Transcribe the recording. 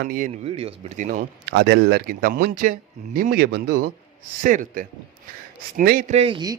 ನಾನು ಏನು ವೀಡಿಯೋಸ್ ಬಿಡ್ತೀನೋ ಅದೆಲ್ಲರಿಗಿಂತ ಮುಂಚೆ ನಿಮಗೆ ಬಂದು ಸೇರುತ್ತೆ. ಸ್ನೇಹಿತರೆ, ಈ